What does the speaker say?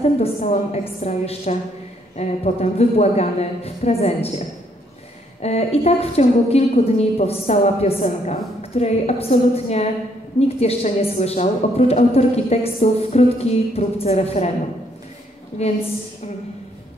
Ten dostałam ekstra jeszcze potem wybłagany w prezencie. I tak w ciągu kilku dni powstała piosenka, której absolutnie nikt jeszcze nie słyszał, oprócz autorki tekstu w krótkiej próbce refrenu. Więc.